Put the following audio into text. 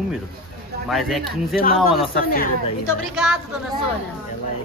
Número, mas é quinzenal a nossa feira daí. Muito obrigada, dona Sônia. Ela é